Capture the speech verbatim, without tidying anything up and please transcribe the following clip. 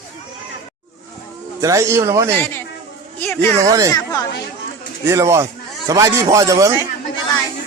จะได้อิ่มแล้วมั้งนี่ อิ่มแล้วบ่นี่ อิ่มแล้วบ่สบายดีพอจะเบิ่ง บ๊ายบาย.